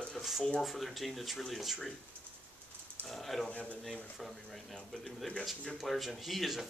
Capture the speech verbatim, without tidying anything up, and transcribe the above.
a four for their team that's really a three. Uh, I don't have the name in front of me right now, but I mean, they've got some good players, and he is a